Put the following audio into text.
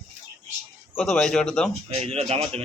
কত ভাই জোড়াটার দাম? এই জোড়া দাম আছে।